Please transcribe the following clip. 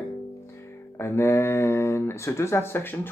And then, so it does that section.